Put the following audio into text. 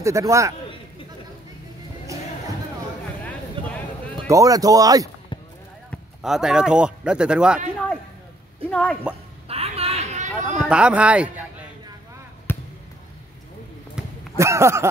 Từ Thanh Hoa. Cố lên thua ơi. À, tay là thua đến từ Thanh Hoa. 8-2.